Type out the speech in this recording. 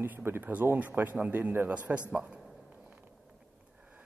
Nicht über die Personen sprechen, an denen er das festmacht.